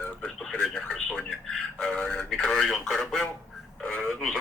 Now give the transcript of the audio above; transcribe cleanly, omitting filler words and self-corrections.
Безпосередньо в Херсоні, мікрорайон Корабел. Ну,